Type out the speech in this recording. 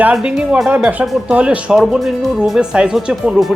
Jar drinking water ব্যবসা করতে হলে সর্বনিম্ন রুমের সাইজ হচ্ছে 15 ফুট।